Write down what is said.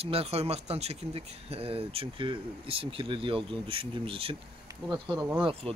İsimler koymaktan çekindik. Çünkü isim kirliliği olduğunu düşündüğümüz için Murat Koral Anaokulu.